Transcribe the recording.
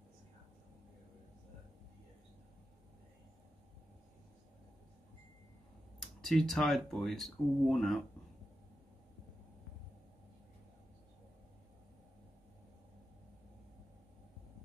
Two tired boys, all worn out.